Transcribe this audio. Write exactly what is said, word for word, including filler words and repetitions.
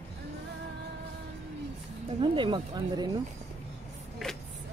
Daghan day mag-ano rin, no?